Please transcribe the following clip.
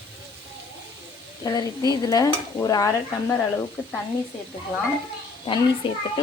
கிளறிட்டு இதில் ஒரு அரை டம்ளர் அளவுக்கு தண்ணி சேர்த்துக்கலாம். தண்ணி சேர்த்துட்டு.